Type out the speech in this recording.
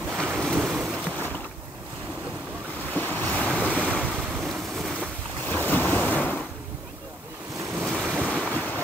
(no speech)